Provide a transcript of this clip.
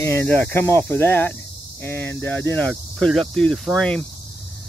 And come off of that, and then I put it up through the frame.